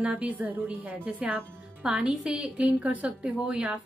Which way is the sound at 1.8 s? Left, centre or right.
Right.